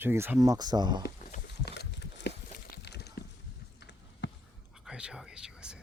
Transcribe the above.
저기 삼막사. 아까 저기 찍었어요.